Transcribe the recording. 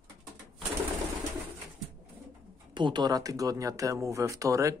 Półtora tygodnia temu we wtorek.